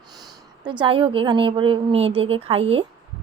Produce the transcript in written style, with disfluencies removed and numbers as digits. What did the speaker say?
তো যাই হোক, এখানে এবারে মেয়েদেরকে খাইয়ে।